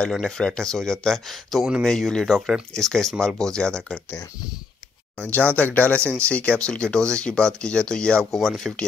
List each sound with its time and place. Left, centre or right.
0.2 s speech: centre
5.3 s speech: left; by 8.8 s centre